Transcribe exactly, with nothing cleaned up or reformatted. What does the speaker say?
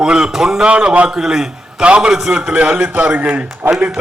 உங்களது பொன்னான வாக்குகளை தாமரை சின்னத்திலே அள்ளித்தாருங்கள், அள்ளி.